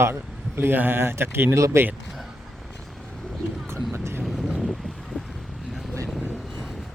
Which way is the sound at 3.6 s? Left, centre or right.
Right.